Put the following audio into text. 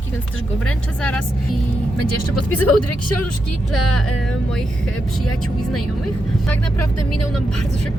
Więc też go wręczę zaraz i będzie jeszcze podpisywał dwie książki dla moich przyjaciół i znajomych. Tak naprawdę minął nam bardzo szybko.